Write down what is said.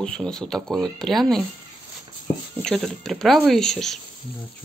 Вкус у нас вот такой вот пряный. Ну что ты тут приправы ищешь? Да.